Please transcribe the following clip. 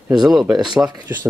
There's a little bit of slack just